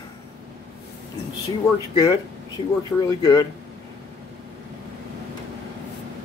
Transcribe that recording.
She works good. She works really good.